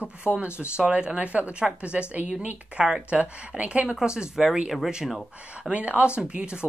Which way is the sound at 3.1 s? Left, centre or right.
Right.